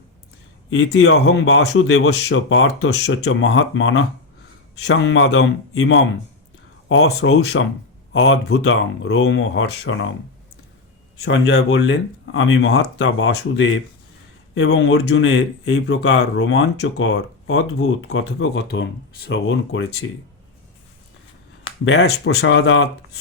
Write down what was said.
ইতি অহং বাসুদেবস্য পার্থস্য চ মহাত্মনঃ সংবাদম ইমম অশ্রৌষম অদ্ভুতং রোমহর্ষণম। সঞ্জয় বললেন, আমি মহাত্মা বাসুদেব এবং অর্জুনের এই প্রকার রোমাঞ্চকর অদ্ভুত কথোপকথন শ্রবণ করেছি। ব্যাস প্রসাদাৎ।